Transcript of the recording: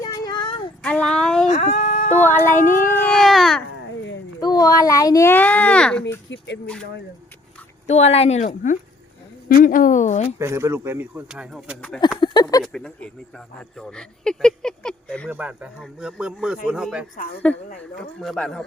อะไร ตัวอะไรเนี่ย ตัวอะไรเนี่ย ไม่มีคลิปเอ็ดมินน้อยเลย ตัวอะไรเนี่ยลูกหึหึโอ้ย ไปเถอะไปลูกไปมีคนทายเฮาไปเถอะไปเฮาบ่อยากเป็นนางเอกในจอหน้าจอเนาะไปเมื่อบ้านไปเฮาเมื่อสวนเฮาไป ลูกสาวของอะไรเนาะ เมื่อบ้านเฮา